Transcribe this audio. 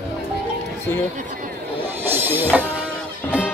See here? You see here?